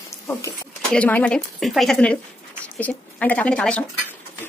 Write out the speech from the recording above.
Okay, ఈరోజు మా ఆయన అంటే ఫ్రై చేస్తున్నాడు ఫిష్. ఆయన చేపలంటే చాలా ఇష్టం.